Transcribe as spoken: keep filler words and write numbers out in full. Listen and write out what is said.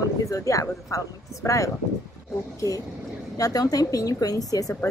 Um divisor de águas, eu falo muito isso pra ela, porque já tem um tempinho que eu iniciei essa